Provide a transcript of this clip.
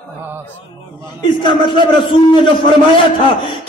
इसका मतलब रसूल ने जो फरमाया था।